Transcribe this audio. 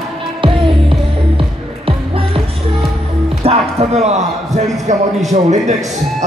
Tak to byla přehlídka modní show Lindex.